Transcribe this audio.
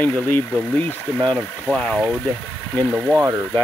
To leave the least amount of cloud in the water.